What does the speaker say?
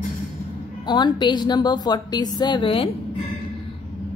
On page number 47.